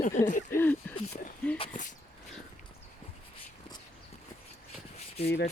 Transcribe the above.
Ved I hvad?